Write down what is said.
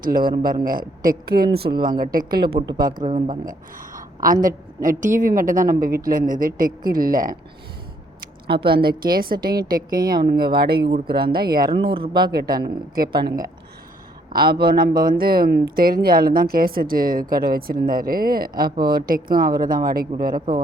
வரும் பாருங்கள், டெக்குன்னு சொல்லுவாங்க, டெக்கில் போட்டு பார்க்குறதும்பாங்க. அந்த டிவி மட்டும் தான் நம்ம வீட்டில் இருந்தது, டெக்கு இல்லை. அப்போ அந்த கேசட்டையும் டெக்கையும் அவனுங்க வாடகைக்கு கொடுக்குறாந்தா 200 ரூபா கேட்பானுங்க. அப்போ நம்ம வந்து தெரிஞ்ச ஆள் தான் கேசட்டு கடை வச்சுருந்தாரு. அப்போது டெக்கும் அவர் தான் வாடகைக்கு விடுவார். அப்போ.